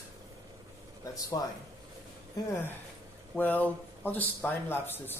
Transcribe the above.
That's fine. Well, I'll just time-lapse this.